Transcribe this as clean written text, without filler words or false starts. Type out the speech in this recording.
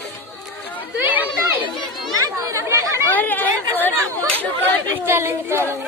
चलेंगे चलेंगे।